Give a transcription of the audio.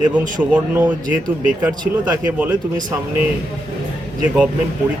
এবং সুবর্ণ যেহেতু বেকার ছিল, তাকে বলে তুমি সামনে যে গভর্নমেন্ট পরীক্ষা।